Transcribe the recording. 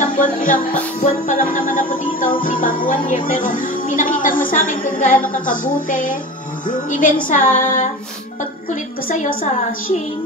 Buwan pa lang naman ako dito, hindi pa ako 1 year, pero pinakita mo sa akin kung gaano ka kabuti. Even sa pagkulit ko sa'yo sa Shane.